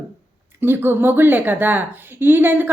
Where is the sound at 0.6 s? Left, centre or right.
Right.